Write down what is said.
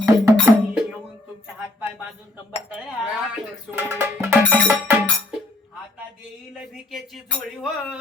आणि येऊन तुमच्या हात पाय बांधून कंबर तळ्यात आता देईल भिकेची झोळी हो.